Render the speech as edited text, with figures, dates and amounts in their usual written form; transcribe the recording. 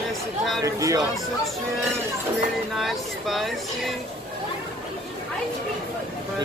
This Italian sausage here is really nice, spicy.